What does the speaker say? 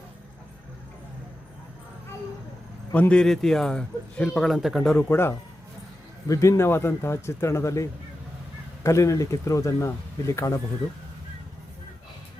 ಒಂದೇ ರೀತಿಯ ಶಿಲ್ಪಗಳಂತೆ ಕಂಡರೂ ಕೂಡ ವಿಭಿನ್ನವಾದಂತಹ ಚಿತ್ರಣದಲ್ಲಿ ಕಲ್ಲಿನಲ್ಲಿ ಕೆತ್ತಿರುವುದನ್ನು ಇಲ್ಲಿ ಕಾಣಬಹುದು.